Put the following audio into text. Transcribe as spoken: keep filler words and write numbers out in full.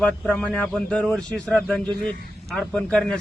प्रमाणे आपण दरवर्षी श्रद्धांजली अर्पण करण्यास.